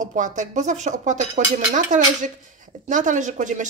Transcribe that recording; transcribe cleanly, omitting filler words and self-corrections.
Opłatek, bo zawsze opłatek kładziemy na talerzyk kładziemy.